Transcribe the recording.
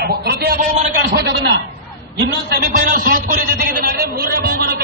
ತೃತೀಯ ಬಹುಮಾನ ಕಾಣಿಸ್ಬೇಕು ಅದನ್ನ. ಇನ್ನೊಂದು ಸೆಮಿಫೈನಲ್ ಸೋತ್ಕುರಿ ಜೊತೆಗೆ ಇದನ್ನ ಮೂರನೇ ಬಹುಮಾನ.